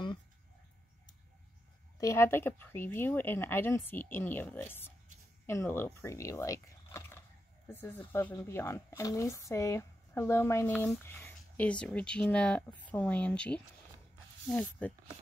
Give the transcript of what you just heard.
They had like a preview, and I didn't see any of this in the little preview. Like, this is above and beyond. And these say, hello, my name is Regina Phalange. As the